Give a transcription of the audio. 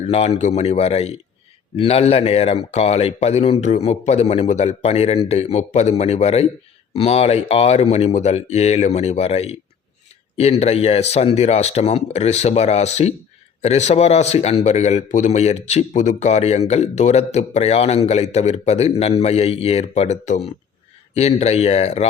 4 மணி வரை. நல்ல நேரம் காலை 11:30 மணி முதல் 12:30 மணி வரை, மாலை 6 மணி முதல் 7 மணி வரை. இன்றைய சந்திராஷ்டமம் ரிஷபராசி. ரிஷபராசி அன்பர்கள் புது முயற்சி, புது காரியங்கள், தூரத்து பிரயாணங்களை தவிர்ப்பது நன்மையை ஏற்படுத்தும். இன்றைய